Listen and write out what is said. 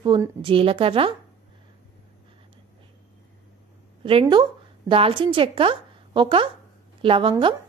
Spoon జీలకర్ర, 2 దాల్చిన చెక్క, 1 లవంగం.